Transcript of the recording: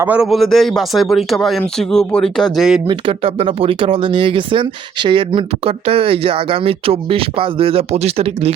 আবারও বলে দেই, বাছাই পরীক্ষা বা এমসিকিউ পরীক্ষা যে অ্যাডমিট কার্ডটা আপনারা পরীক্ষার হলে নিয়ে গেছেন, সেই অ্যাডমিট কার্ডটা এই যে আগামী 24/5/2025 তারিখ।